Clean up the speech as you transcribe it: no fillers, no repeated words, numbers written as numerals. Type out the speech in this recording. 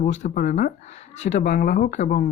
বুঝতে পারে না, সেটা বাংলা হোক এবং।